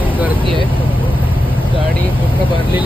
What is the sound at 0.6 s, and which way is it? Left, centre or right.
Vehicle, centre.